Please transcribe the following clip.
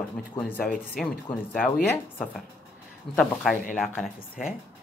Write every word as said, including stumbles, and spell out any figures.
من تكون الزاوية تسعين، من تكون الزاوية صفر. نطبق هاي العلاقة نفسها.